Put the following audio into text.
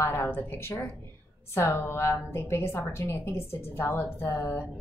Out of the picture. So the biggest opportunity, I think, is to develop the